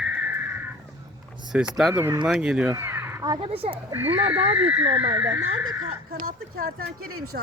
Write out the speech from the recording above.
Sesler de bundan geliyor. Arkadaşlar, bunlar daha büyük normalde. Bunlar da kanatlı kertenkeleymiş.